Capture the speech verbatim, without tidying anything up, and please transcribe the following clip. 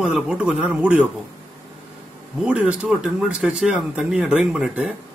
அதில் போட்டு கொஞ்ச நேரம் மூடி வைப்போம். மூடி வச்சுட்டு ஒரு டென் மினிட்ஸ் கழிச்சு அந்த தண்ணியை ட்ரைன் பண்ணிட்டு.